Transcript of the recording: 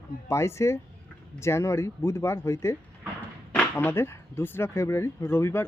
22শে জানুয়ারি বুধবার হইতে আমাদের 2রা ফেব্রুয়ারি রবিবার।